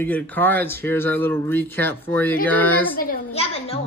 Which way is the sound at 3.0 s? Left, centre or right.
Left.